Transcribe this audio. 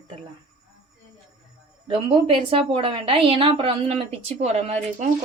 எடுத்துடலாம். ரொம்பவும் பெருசாக போட வேண்டாம், ஏன்னா அப்புறம் வந்து நம்ம பிச்சு போடுற மாதிரி இருக்கும்.